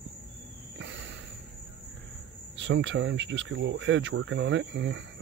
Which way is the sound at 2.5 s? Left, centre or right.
Right.